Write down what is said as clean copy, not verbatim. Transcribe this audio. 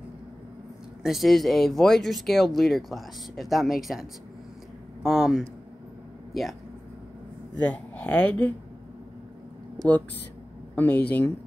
This is a Voyager scaled leader class, if that makes sense. Yeah. The head looks amazing.